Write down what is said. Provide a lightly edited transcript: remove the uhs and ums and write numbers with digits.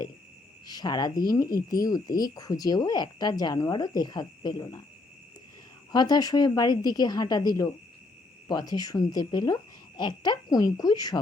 সারাদিন ইতি উতি খুঁজেও একটা জানোয়ারও দেখা পেল না। হতাশ হয়ে বাড়ির দিকে হাঁটা দিল। পথে শুনতে পেল একটা কুঁই কুঁই শব্দ।